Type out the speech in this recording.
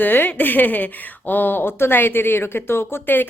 네. 어떤 아이들이 이렇게 또 꽃대.